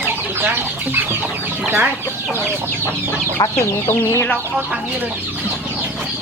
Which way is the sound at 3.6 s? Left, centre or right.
Left.